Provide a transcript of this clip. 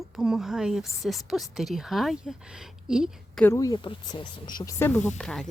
Допомагає все, спостерігає і керує процесом, щоб все було правильно.